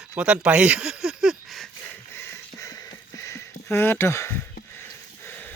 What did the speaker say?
บ่ทันไป โธ่